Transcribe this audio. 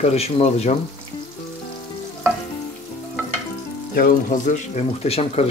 Karışımı alacağım. Yağım hazır ve muhteşem karışım.